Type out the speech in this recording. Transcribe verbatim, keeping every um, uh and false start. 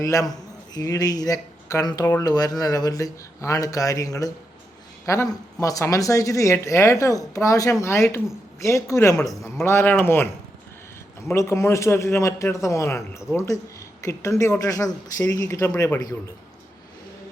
എല്ലാം ഇ ഡിയിലെ കൺട്രോളിൽ വരുന്ന ലെവലിൽ ആണ് കാര്യങ്ങൾ. കാരണം സമൻസ് അയച്ചിട്ട് എട്ട് ഏഴെട്ട് പ്രാവശ്യം ആയിട്ടും ഏൽക്കൂല നമ്മൾ. നമ്മളാരാണ് മോൻ? നമ്മൾ കമ്മ്യൂണിസ്റ്റ് പാർട്ടിയുടെ മറ്റിടത്തെ മോനാണല്ലോ. അതുകൊണ്ട് കിട്ടേണ്ട കൊട്ടേഷൻ ശരിക്കും കിട്ടുമ്പോഴേ പഠിക്കുകയുള്ളൂ.